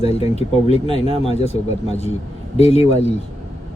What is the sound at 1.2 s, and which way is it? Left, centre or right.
Speech, centre.